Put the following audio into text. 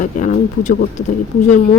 থাকে আর আমি পুজো করতে থাকি। পুজোর মন।